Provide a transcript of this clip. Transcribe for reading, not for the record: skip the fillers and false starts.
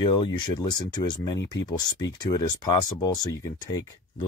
You should listen to as many people speak to it as possible so you can take little